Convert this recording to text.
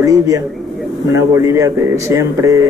Bolivia, una Bolivia que siempre.